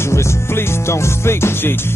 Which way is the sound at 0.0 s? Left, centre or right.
Left.